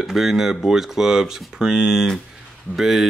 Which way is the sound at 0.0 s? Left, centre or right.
Centre.